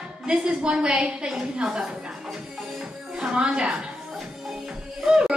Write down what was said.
This is one way that you can help out with that. Come on down.